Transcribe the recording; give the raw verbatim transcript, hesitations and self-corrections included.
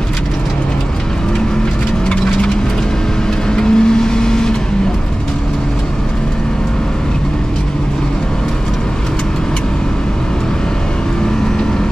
(no speech)